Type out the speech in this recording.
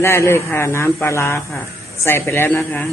ได้เลยค่ะ น้ำปลาร้าค่ะ ใส่ไปแล้วนะคะ